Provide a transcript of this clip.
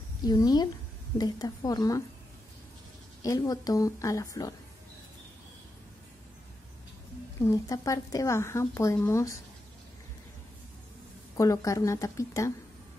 Y unir de esta forma el botón a la flor. En esta parte baja podemos colocar una tapita.